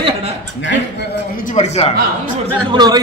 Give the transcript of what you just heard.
ഞാൻ ഒന്നിച്ച് പഠിച്ചതാണ്.